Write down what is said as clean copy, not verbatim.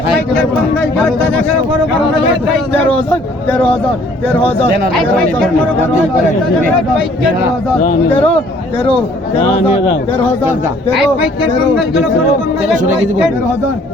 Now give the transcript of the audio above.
13,000, 13,000, 13,000, 13, 13, 13,000, 13, 13, 13,000, 13,000।